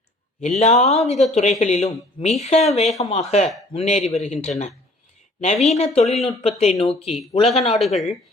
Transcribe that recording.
எல்லாவித துறைகளிலும் மிக வேகமாக முன்னேறி வருகின்றன. நவீன தொழில்நுட்பத்தை நோக்கி உலக நாடுகள்.